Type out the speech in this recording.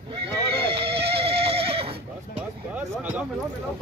बस बस बस।